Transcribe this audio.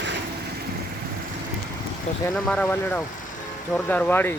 તો છે ને મારા વાલીડાઓ, જોરદાર વાડી.